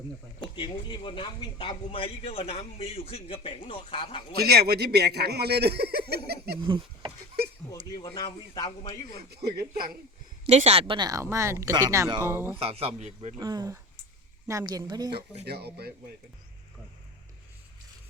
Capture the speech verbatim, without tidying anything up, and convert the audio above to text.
พวกเก่งมึงรีบเอาน้ำวิ่งตามกูมายิ่งเดียวว่าน้ำมีอยู่ครึ่งกระแป๋งเนาะขาถังไว้ ที่เรียกว่าที่แบกถังมาเลยเนี่ย พวกรีบเอาน้ำวิ่งตามกูมายิ่งกว่า ถัง ได้สาดบ่น่ะเอามากระติกน้ำอ๋อ สาดซ้ำอีกเบิดเลย เออน้ำเย็นพอดี เดี๋ยวเดี๋ยวเอาไปไว้กัน